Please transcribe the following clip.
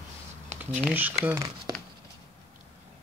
Книжка.